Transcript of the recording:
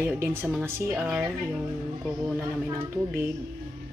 Din sa mga CR, yung kukunan namin ng tubig.